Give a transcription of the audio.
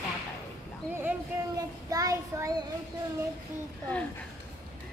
Tayo, wait lang. Yung internet, guys. Wala internet dito.